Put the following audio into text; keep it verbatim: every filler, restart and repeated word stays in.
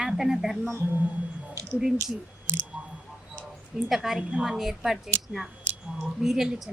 సనాతన ధర్మం గురించి ఇంత కార్యక్రమాన్ని ఏర్పాటు చేసిన వీరెల్లి.